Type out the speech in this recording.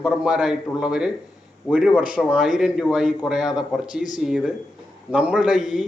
മെമ്പർമാരായിട്ടുള്ളവർ ഒരു വർഷം 1000 രൂപയിൽ കുറയാതെ പർച്ചേസ് ചെയ്ത് നമ്മളുടെ ഈ